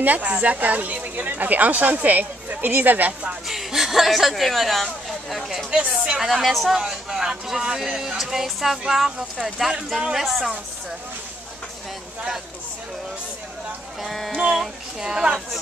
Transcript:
Annette Zachary. Ok, enchantée. Elisabeth. Enchantée, madame. Ok. Alors maintenant, je voudrais savoir votre date de naissance. 24 octobre. 24.